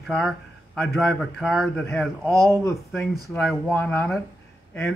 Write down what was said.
Car. I drive a car that has all the things that I want on it, and